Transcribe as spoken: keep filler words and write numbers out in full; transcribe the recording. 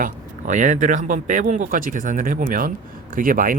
어, 얘네들을 한번 빼본 것까지 계산을 해보면 그게 마이너스.